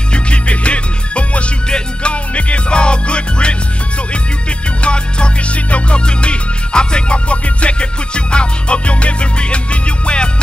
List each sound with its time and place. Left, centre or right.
0.1 s music: left
4.8 s music: left